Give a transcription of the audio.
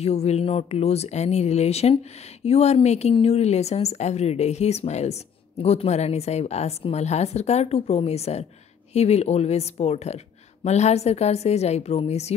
You will not lose any relation. You are making new relations every day. He smiles. Gautama Rani Sahib asks Malhar Sarkar to promise her he will always support her. Malhar Sarkar says, I promise you.